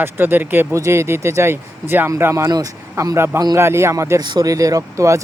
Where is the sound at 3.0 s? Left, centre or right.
Right.